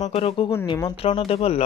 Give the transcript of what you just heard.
ରୋଗକୁ ନିମନ୍ତ୍ରଣ ଦେବ।